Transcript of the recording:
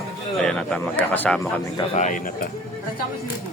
Ayan at magkakasama kaming kakain at.